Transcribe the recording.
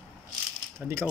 Kadi ka.